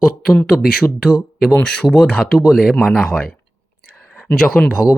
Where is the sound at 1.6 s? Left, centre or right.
Centre.